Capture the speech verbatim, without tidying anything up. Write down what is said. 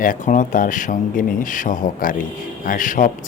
এখনও তার সঙ্গিনী সহকারী। আর সব।